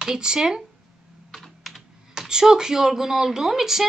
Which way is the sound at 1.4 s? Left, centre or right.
Centre.